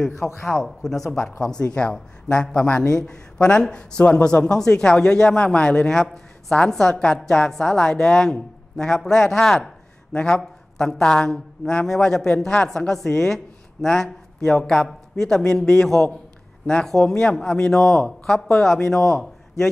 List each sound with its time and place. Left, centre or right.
0.1 s a man's voice: left
0.5 s speech: centre